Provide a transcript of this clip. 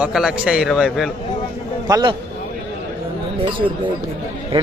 1,20,000. పళ్ళు?